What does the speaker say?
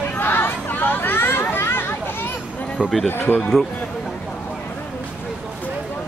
Probably the tour group.